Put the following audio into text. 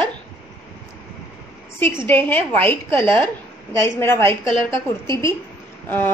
6 day है white colour. Guys मेरा white colour का कुर्ती भी।